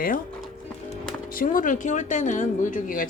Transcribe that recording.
식물을 키울 때는 물 주기가